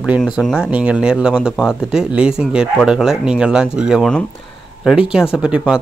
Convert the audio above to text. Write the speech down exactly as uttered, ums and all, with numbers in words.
அப்படின்னு சொன்னால் நீங்கள் நேரில் வந்து பார்த்துட்டு லீசிங் ஏற்பாடுகளை நீங்கள்லாம் செய்ய வேணும். ரெடி கேஷை பற்றி பார்த்து.